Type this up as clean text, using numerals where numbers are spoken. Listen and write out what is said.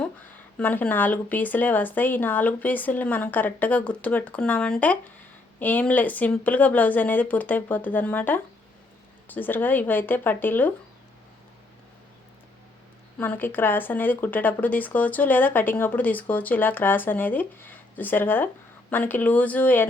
మనకి 4 పీసులే వస్తాయి. ఈ 4 పీసుల్ని మనం కరెక్ట్గా గుర్తుపెట్టుకున్నామంటే ఏం లే, సింపుల్గా బ్లౌజ్ అనేది పూర్తయిపోతుంది అనమాట. చూసారు కదా, ఇవైతే పట్టీలు మనకి క్రాస్ అనేది కుట్టేటప్పుడు తీసుకోవచ్చు, లేదా కటింగ్ అప్పుడు తీసుకోవచ్చు. ఇలా క్రాస్ అనేది చూసారు కదా, మనకి లూజు.